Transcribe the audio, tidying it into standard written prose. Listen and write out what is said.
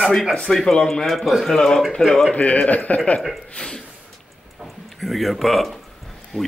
Sleep along there, put a pillow up here. Here we go, but we